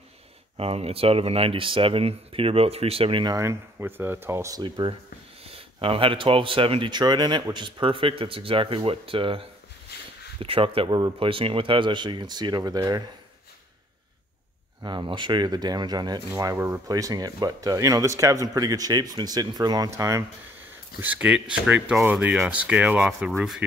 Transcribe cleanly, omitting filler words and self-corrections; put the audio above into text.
It's out of a 97 Peterbilt 379 with a tall sleeper. Had a 12.7 Detroit in it, which is perfect. That's exactly what the truck that we're replacing it with has. Actually, you can see it over there. I'll show you the damage on it and why we're replacing it. But, you know, this cab's in pretty good shape. It's been sitting for a long time. We scraped all of the scale off the roof here.